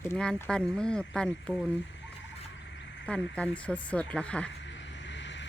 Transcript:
เป็นงานปั้นมือปั้นปูน ปั้นกันสดๆล่ะค่ะ